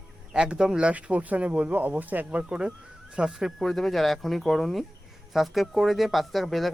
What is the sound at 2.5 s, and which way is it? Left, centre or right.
Speech, centre.